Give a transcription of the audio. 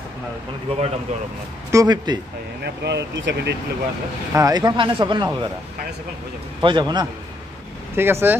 আপোনাৰ মানে দিব পৰা দামটো আৰু আপোনাৰ 250। হয়, এনে আপোনাৰ 278 লগোৱা আছে। হা, এইখন ফাইনেন্স হ'ব নে নহ'ব দাদা? ফাইনেন্স এখন হৈ যাব। হৈ যাব না? ঠিক আছে।